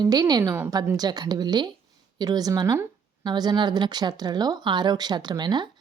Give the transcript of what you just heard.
అండి, నేను పద్మజ ఖండవిల్లి. ఈరోజు మనం నవజనార్దన క్షేత్రంలో ఆరవ క్షేత్రమైన